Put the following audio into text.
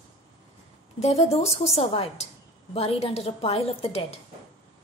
There were those who survived, buried under a pile of the dead.